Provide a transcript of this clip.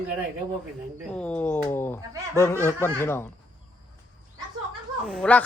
ก็ได้แล้วว่าเป็นหยังเด้อ โอ้ เบิ่งเอิกมันพี่น้อง โอ้รา